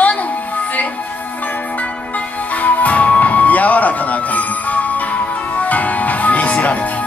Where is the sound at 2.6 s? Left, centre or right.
Left.